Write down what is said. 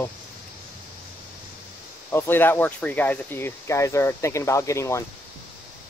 Hopefully that works for you guys if you guys are thinking about getting one.